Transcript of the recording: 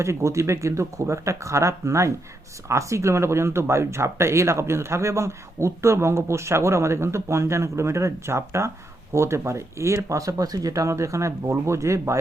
গতিবেগ কিন্তু খুব একটা খারাপ নাই, 80 কিলোমিটার পর্যন্ত বায়ুর ঝাপটা এই এলাকা পর্যন্ত থাকবে এবং উত্তর বঙ্গোপসাগরে আমাদের কিন্তু 55 কিলোমিটারের ঝাপটা হতে পারে। এর পাশাপাশি যেটা আমাদের এখানে বলবো যে বায়ু